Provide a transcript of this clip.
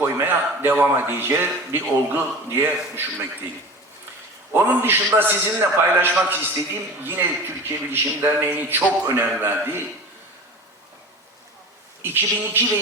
Koymaya devam edeceği bir olgu diye düşünmekteyim. Onun dışında sizinle paylaşmak istediğim yine Türkiye Bilişim Derneği'nin çok önem verdiği 2002 ve